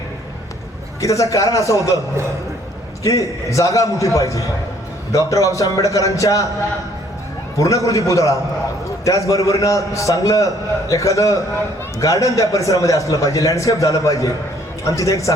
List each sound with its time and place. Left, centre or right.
1.0 s a man's voice: left
3.5 s a man's voice: left
7.6 s a man's voice: left